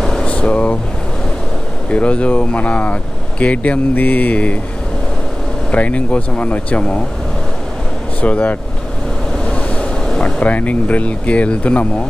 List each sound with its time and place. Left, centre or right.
0.0 s air conditioning: centre
1.9 s speech: left
5.7 s speech: left
8.2 s speech: left
9.4 s vehicle: centre
10.4 s speech: left